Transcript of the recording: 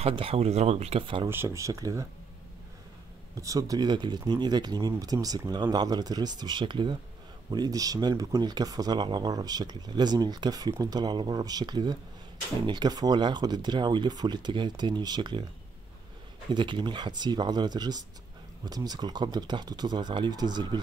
حد حاول يضربك بالكف على وشك بالشكل ده، بتصد بايدك الاتنين، إيدك اليمين بتمسك من عند عضلة ال wrist بالشكل ده، والايد الشمال بيكون الكف طالع على بره بالشكل ده. لازم الكف يكون طالع على بره بالشكل ده، لأن الكف هو اللي هياخد الدراع ويلفه الاتجاه التاني بالشكل ده. إيدك اليمين هتسيب عضلة ال wrist وتمسك القبضة بتاعته تضغط عليه وتنزل بيه.